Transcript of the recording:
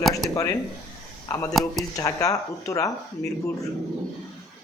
আসতে পারেন। আমাদের অফিস ঢাকা, উত্তরা, মিরপুর।